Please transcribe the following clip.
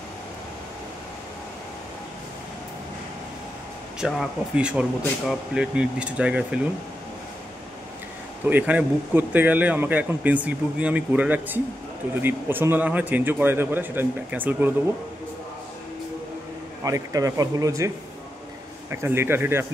চা, কফি, শরবতের cup, plate নির্দিষ্ট জায়গায় ফেলুন। তো এখানে বুক করতে গেলে আমাকে এখন পেন্সিল বুকিং আমি করে রাখছি, তো যদি পছন্দ না হয় চেঞ্জও করা যেতে পারে, সেটা আমি ক্যান্সেল করে দেবো। আরেকটা ব্যাপার হলো যে একটা লেটার হেডে আপনি